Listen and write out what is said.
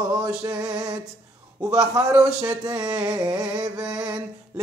ובחרושת אבן.